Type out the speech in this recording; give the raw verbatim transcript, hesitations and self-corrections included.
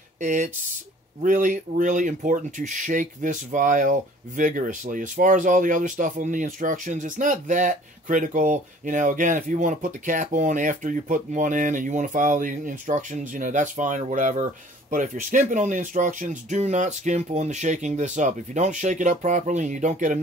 It's really, really important to shake this vial vigorously. As far as all the other stuff on the instructions, it's not that critical. You know, again, if you want to put the cap on after you put one in and you want to follow the instructions, you know, that's fine or whatever. But if you're skimping on the instructions, do not skimp on the shaking this up. If you don't shake it up properly and you don't get